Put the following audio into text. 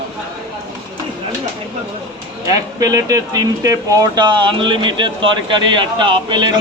এক প্লেটে তিনটে পরোটা, আনলিমিটেড তরকারি, একটা আপেলের।